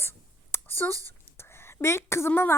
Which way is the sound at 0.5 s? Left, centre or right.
Left.